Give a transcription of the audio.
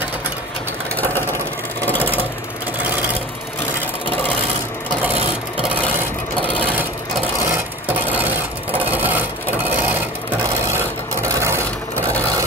(no speech)